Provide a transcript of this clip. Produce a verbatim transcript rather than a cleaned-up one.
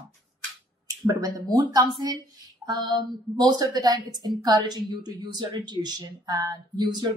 But when the moon comes in, um, most of the time it's encouraging you to use your intuition and use your